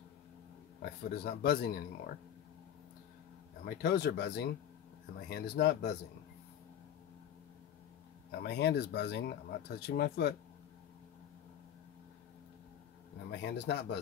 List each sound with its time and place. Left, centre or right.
1.1 s speech: left
3.6 s speech: left
8.4 s speech: left
13.3 s speech: left